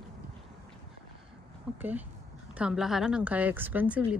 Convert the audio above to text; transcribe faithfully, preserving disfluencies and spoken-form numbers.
Okay, થાંભલા હારા નંખાય, expensive.